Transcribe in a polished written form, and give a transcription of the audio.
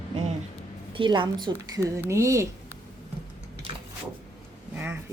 นี่ที่ล้ำสุดคือนี่ นะ